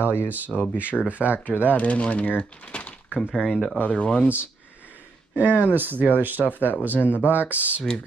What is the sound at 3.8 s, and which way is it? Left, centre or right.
Speech, left.